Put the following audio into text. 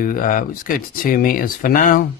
Let's go to 2 meters for now.